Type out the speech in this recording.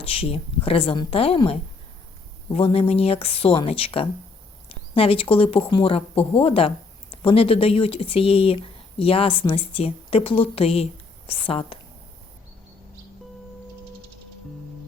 Чи хризантеми, вони мені як сонечка. Навіть коли похмура погода, вони додають цієї ясності, теплоти в сад.